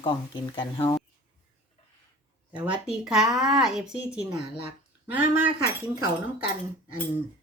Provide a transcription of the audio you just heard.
กล่องกินกันเฮา สวัสดีค่ะ FC ที่น่ารัก มามาค่ะ กินข้าวนำกัน อัน